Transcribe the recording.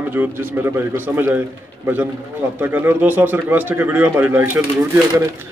मौजूद, जिस मेरे भाई को समझ आए भाईजान राब्ता कर लें। और दोस्तों आपसे रिक्वेस्ट है कि वीडियो हमारी लाइक शेयर ज़रूर किया करें।